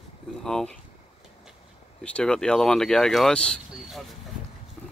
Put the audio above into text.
In the hole. You've still got the other one to go, guys.